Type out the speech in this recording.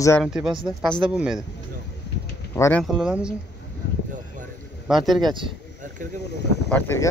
9,5 tepasida, pastida bo'lmaydi. Yo'q. Variant qila olamizmi? Yo'q, variant. Bartergachi? Barterga bo'laveradi. Barterga.